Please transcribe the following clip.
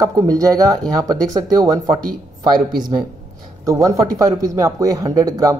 आपको मिल जाएगा यहाँ पर देख सकते हो 145 रुपीज़ में। तो 145 रुपीज़ में आपको ये 100 ग्राम।